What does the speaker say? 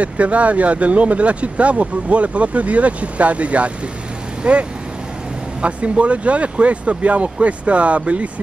Letteraria del nome della città vuole proprio dire città dei gatti. E a simboleggiare questo abbiamo questa bellissima